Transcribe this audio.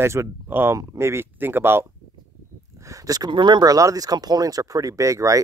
Guys would maybe think about. Just remember, a lot of these components are pretty big, right?